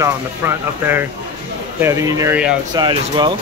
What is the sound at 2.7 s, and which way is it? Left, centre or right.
Speech, centre.